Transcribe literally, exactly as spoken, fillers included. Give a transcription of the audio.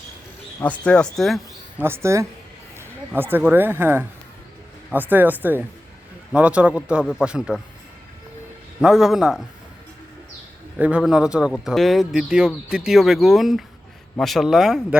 আস্তে আস্তে আস্তে আস্তে করে, হ্যাঁ আস্তে আস্তে নড়াচড়া করতে হবে পাশনটা, না ওইভাবে না, এইভাবে নড়াচড়া করতে হবে। দ্বিতীয় তৃতীয় বেগুন মাশাল্লাহ।